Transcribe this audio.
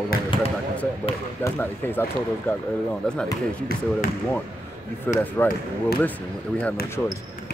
Was only a press not consent, but that's not the case. I told those guys early on, that's not the case. You can say whatever you want. You feel that's right, and we'll listen. We have no choice.